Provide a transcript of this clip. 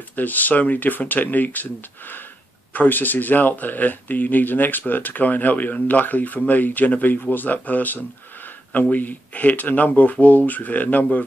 There's so many different techniques and processes out there that you need an expert to come and help you. And luckily for me, Jenevive was that person. And we hit a number of walls, we've hit a number of